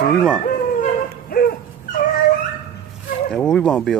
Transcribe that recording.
What we want. That's what we want, Bill.